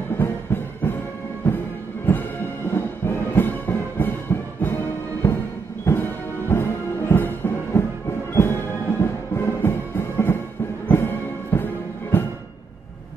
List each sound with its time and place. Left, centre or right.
0.2 s music: left
2.7 s music: left
6.5 s music: left